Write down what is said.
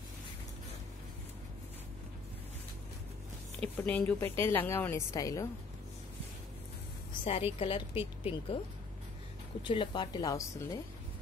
ఇప్పుడు నేను చూపెట్టేది లంగావోణి style. Sari colour peach pink, కుచ్చిళ్ళ part ఇలా వస్తుంది.